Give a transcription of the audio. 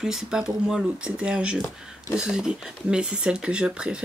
C'est pas pour moi l'autre, c'était un jeu de société. Mais c'est celle que je préfère.